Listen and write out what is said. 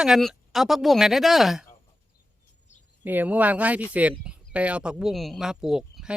งั้นเอาผักบุ้งให้ได้เด้อ นี่เมื่อวานก็ให้พี่เสกไปเอาผักบุ้งมาปลูกให้